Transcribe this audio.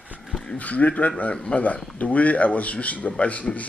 If you read my mother, the way I was using the bicycle.